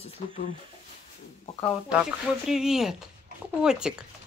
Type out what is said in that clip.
Слепым. Пока вот так. Котик мой, привет. Котик.